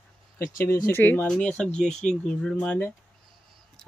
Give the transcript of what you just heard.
कच्चे बिल से कोई माल नहीं है, सब GST included माल है।